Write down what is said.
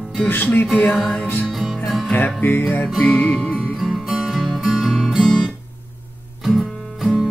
Through sleepy eyes, how happy I'd be.